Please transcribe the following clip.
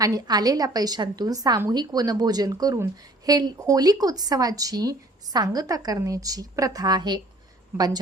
आणि आलेल्या पैशांतून सामूहिक वनभोजन करून हे होलिकोत्सवाची सांगता करण्याची प्रथा आहे.